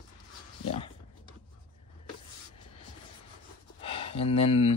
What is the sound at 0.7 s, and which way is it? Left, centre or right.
Dog, centre.